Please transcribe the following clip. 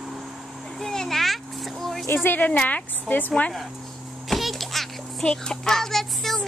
Is it an axe or Is it an axe? This one? Pickaxe. Pickaxe. Well, that's still